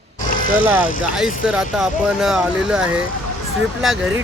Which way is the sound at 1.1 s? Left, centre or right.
Centre.